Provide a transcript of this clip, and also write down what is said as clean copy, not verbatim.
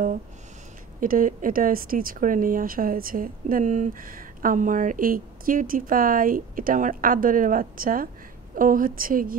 এটা এটা স্টিচ করে নিয়ে আসা হয়েছে। দেন আমার এই কিউটি পাই, এটা আমার আদরের বাচ্চা, ও হচ্ছে।